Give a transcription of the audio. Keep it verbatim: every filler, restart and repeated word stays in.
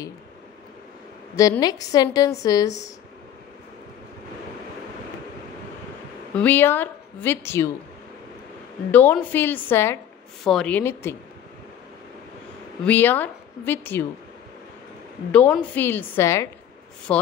The next sentence is, we are with you. Don't feel sad for anything. We are with you. Don't feel sad for